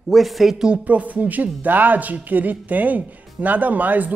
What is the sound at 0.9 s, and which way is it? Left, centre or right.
Speech, right.